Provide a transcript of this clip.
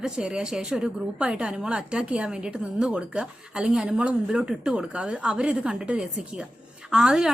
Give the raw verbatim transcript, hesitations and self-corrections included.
Share ചെയ്യുക. ശേഷം ഒരു ഗ്രൂപ്പായിട്ട് അനുമോളെ അറ്റാക്ക് ചെയ്യാൻ വേണ്ടിയിട്ട് നിന്ന് കൊടുക്കുക, അല്ലെങ്കിൽ അനുമോളെ മുമ്പിലോട്ട് ഇട്ട് കൊടുക്കുക. അവർ അവരിത് കണ്ടിട്ട് രസിക്കുക. ആദ്യം.